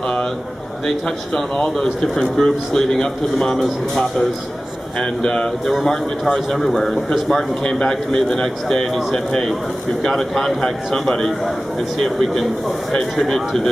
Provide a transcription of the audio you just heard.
They touched on all those different groups leading up to the Mamas and Papas, and there were Martin guitars everywhere. And Chris Martin came back to me the next day and he said, hey, you've got to contact somebody and see if we can pay tribute to